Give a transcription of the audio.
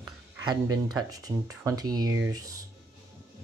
Hadn't been touched in 20 years.